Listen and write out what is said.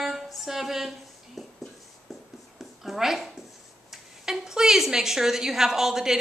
7, 8. All right. And please make sure that you have all the data.